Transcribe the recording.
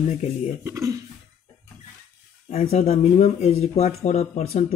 के लिए। Answer, the minimum age required for a person to